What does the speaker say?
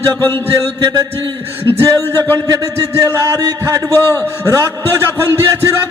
যখন jail খেটেছি, jail যখন খেটেছি, jail আরই খাটবো। রক্ত যখন দিয়েছি, রক্ত।